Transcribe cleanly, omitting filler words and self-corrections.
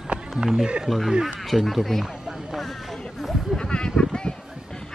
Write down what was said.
នេះផ្លូវចេញទៅវិញ។